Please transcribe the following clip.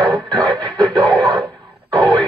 Don't touch the door. Going.